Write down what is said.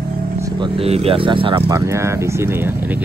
Seperti biasa sarapannya di sini ya. Ini.